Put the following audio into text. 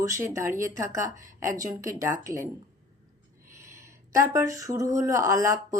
বসে দাঁড়িয়ে থাকা একজনকে ডাকলেন। তারপর শুরু হলো আলাপ।